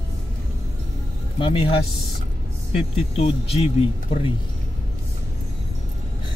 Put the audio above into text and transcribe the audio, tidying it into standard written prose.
Mommy has 52 GB free.